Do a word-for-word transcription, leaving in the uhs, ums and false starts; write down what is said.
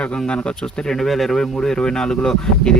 కనుక చూస్తే రెండు వేల ఇరవై మూడు ఇరవై నాలుగులో ఇది.